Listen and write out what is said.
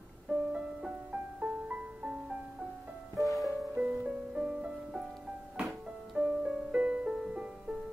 (no speech)